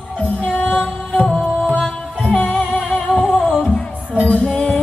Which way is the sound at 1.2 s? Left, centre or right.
Centre.